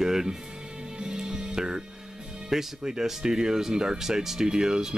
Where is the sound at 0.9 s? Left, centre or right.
Right.